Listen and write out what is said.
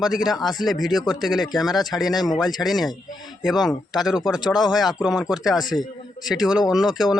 সাংবাদিকরা আসলে ভিডিও করতে গেলে ক্যামেরা ছাড়িয়ে নেয়, মোবাইল ছাড়িয়ে নেয় এবং তাদের উপর চড়াও হয়ে আক্রমণ করতে আসে। সেটি হলো অন্য কেউ।